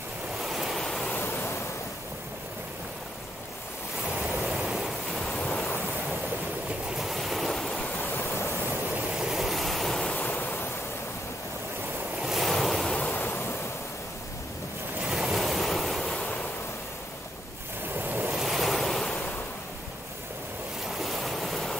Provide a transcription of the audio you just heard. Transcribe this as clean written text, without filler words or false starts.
(no speech)